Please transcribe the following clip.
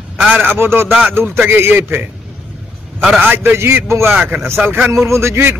ᱟᱨ ᱟᱵᱚ ᱫᱚ ᱫᱟᱜ ᱫᱩᱞ ᱛᱮᱜᱮ ᱤᱭᱟᱹᱭ ᱯᱮ᱾ ᱟᱨ ᱟᱡ ᱫᱚ ᱡᱤᱣᱤᱫ ᱵᱚᱸᱜᱟ ᱟᱠᱟᱱᱟ, ᱥᱟᱞᱠᱷᱟᱱ ᱢᱩᱨᱢᱩ ᱫᱚ ᱡᱤᱣᱤᱫ।